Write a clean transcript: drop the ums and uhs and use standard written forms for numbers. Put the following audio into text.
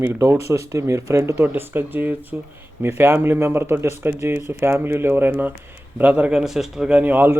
మీకు డౌట్స్ వస్తే మీరు ఫ్రెండ్తో డిస్కస్ చేయొచ్చు, మీ ఫ్యామిలీ మెంబర్తో డిస్కస్ చేయొచ్చు. ఫ్యామిలీలో ఎవరైనా బ్రదర్ కానీ సిస్టర్ కానీ ఆల్రెడీ.